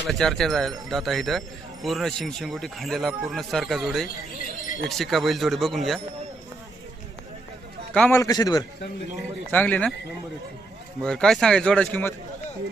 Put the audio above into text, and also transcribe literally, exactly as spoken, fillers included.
चार चार दात आहेत. पूर्ण शिंग शिंगोटी, खांद्याला पूर्ण सारखा जोडे, एक शिक्का बैल जोडे बघून घ्या. कामाला कसे आहेत बरं? चांगले ना? बरं, काय सांगायचं जोडाची किंमत?